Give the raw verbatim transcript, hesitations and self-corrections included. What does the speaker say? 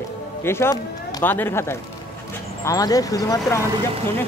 এসব বাদের খাতায়। আমাদের শুধুমাত্র আমাদের যা ফোনে।